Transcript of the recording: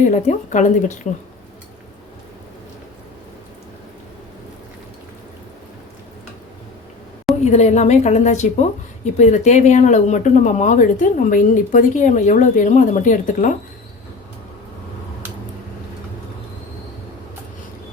எல்லாத்தையும் கலந்து விட்டுக்கலாம். இதில் எல்லாமே கலந்தாச்சு. இப்போ இதில் தேவையான அளவு மட்டும் நம்ம மாவு எடுத்து நம்ம இப்போதைக்கு நம்ம எவ்வளோ வேணுமோ அதை மட்டும் எடுத்துக்கலாம்.